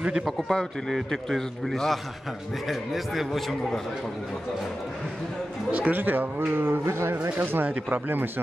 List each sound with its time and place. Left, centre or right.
0.0 s a man's voice: centre
0.5 s a man's voice: centre
5.7 s speech: right
5.9 s speech: right